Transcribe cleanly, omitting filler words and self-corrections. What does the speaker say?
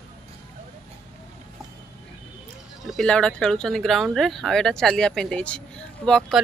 ପିଲା ଗୁଡ଼ା ଖେଳୁଛନ୍ତି ଗ୍ରାଉଣ୍ଡରେ। ଆଉ ଏଇଟା ଚାଲିବା ପାଇଁ ଦେଇଛି, ୱାକ୍।